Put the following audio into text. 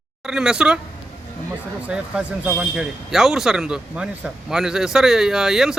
Sir, ನಿಮ್ಮ ಹೆಸರು? ನಮ್ಮ ಹೆಸರು ಸೈಯದ್ ಖಾಸಿಂ ಸಾಬ್ ಅಂತೇಳಿ. ಯಾವ ಊರು ಸರ್ ನಿಮ್ಮದು? ಮಾನಿ ಸರ್. ಮಾನ್ಯ ಸರ್, ಏನು.